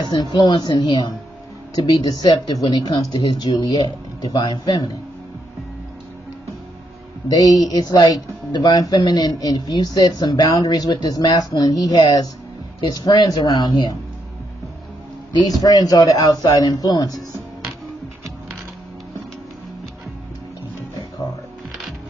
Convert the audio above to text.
Influencing him to be deceptive when it comes to his Juliet, Divine Feminine. It's like Divine Feminine, and if you set some boundaries with this masculine, he has his friends around him. These friends are the outside influences. Can't get that card.